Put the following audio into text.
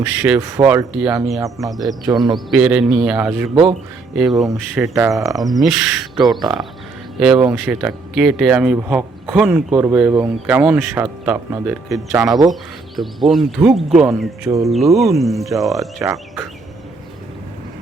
সে ফলটি আমি আপনাদের জন্য পেরে নিয়ে আসব এবং সেটা মিষ্টটা এবং সেটা কেটে আমি ভক্ষণ করব এবং কেমন স্বাদটা আপনাদেরকে জানাবো। তো বন্ধুগণ, চলুন যাওয়া যাক।